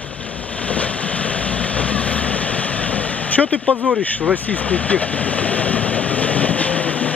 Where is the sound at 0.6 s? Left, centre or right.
Left.